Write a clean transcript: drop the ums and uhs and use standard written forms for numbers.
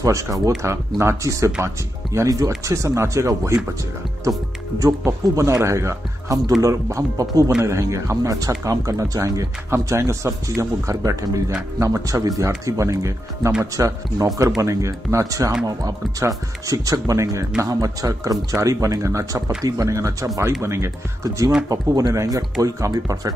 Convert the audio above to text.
वर्ष का वो था नाची से बाची, यानी जो अच्छे से नाचेगा वही बचेगा। तो जो पप्पू बना रहेगा, हम पप्पू बने रहेंगे, हम ना अच्छा काम करना चाहेंगे, हम चाहेंगे सब चीजें हमको घर बैठे मिल जाए, ना हम अच्छा विद्यार्थी बनेंगे, ना हम अच्छा नौकर बनेंगे, ना अच्छा हम अच्छा शिक्षक बनेंगे, ना हम अच्छा कर्मचारी बनेंगे, ना अच्छा पति बनेंगे, ना अच्छा भाई बनेंगे। तो जीवन पप्पू बने रहेंगे और कोई काम भी परफेक्ट।